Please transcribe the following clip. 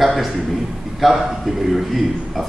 Κάποια στιγμή οι κάτοικοι και η περιοχή.